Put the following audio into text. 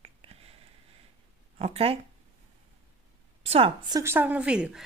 Ok? Pessoal, se gostaram do vídeo,